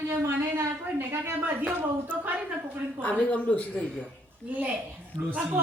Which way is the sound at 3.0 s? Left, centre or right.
Centre.